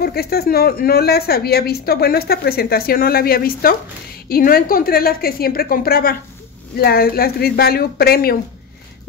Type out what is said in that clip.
Porque estas no las había visto. Bueno, esta presentación no la había visto y no encontré las que siempre compraba, las Great Value Premium.